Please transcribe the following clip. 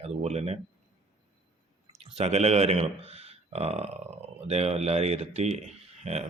അതുപോലെ തന്നെ സകല കാര്യങ്ങളും അദ്ദേഹം എല്ലാവരെയും ഇരുത്തി.